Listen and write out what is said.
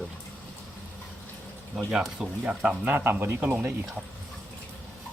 เราอยากสูงอยากต่ำหน้าต่ำกว่านี้ก็ลงได้อีกครับ